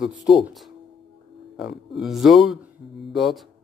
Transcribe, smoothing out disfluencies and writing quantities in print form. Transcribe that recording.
Het stopt. En zodat.